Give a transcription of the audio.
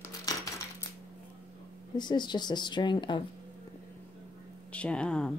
This is just a string of